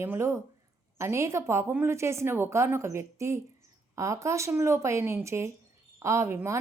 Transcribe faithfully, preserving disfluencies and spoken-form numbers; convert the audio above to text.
సమయంలో అనేక పాపములు చేసిన ఒకానొక వ్యక్తి ఆకాశంలో పయనించే ఆ విమానం.